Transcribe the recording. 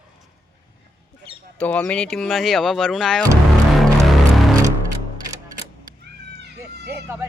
તો હોમીની ટીમમાંથી હવે વરુણ આવ્યો.